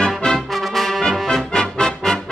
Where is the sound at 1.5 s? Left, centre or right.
Centre.